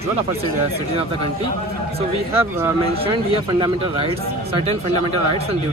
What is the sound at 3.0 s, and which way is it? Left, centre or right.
Speech, centre.